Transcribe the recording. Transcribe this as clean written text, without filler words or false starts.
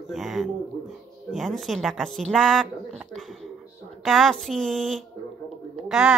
Yan. Yan sila Kasilak, Kasi,